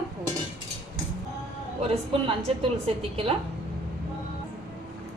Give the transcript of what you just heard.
போதும். ஒரு ஸ்பூன் மஞ்சத்தூள் சேர்த்திக்கலாம்.